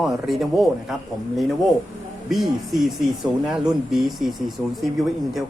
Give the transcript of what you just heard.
Lenovo นะครับผม Lenovo B440 นะ รุ่น B440 CPU Intel.